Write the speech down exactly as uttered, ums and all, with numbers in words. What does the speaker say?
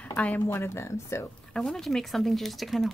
I am one of them. So I wanted to make something just to kind of